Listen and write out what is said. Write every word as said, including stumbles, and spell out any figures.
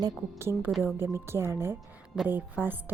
Cooking പുരോഗമിക്കുകയാണ്. Breakfast.